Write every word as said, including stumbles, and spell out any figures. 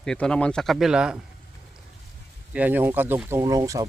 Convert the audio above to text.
Dito naman sa kabila, yan yung kadugtong nung sa